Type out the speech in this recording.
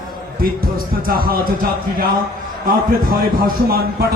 বিধ্বস্ত জাহাজ যাত্রীরা আঁকড়ে ধরে ভাসমান।